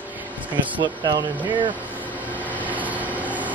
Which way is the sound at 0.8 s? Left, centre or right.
Right.